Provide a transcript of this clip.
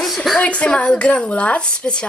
No i tutaj ma granulat specjalny.